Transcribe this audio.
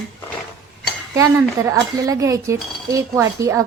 त्यानंतर आपल्याला घ्यायचे एक वाटी.